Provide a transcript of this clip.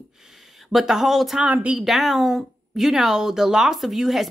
But the whole time deep down, you know, the loss of you has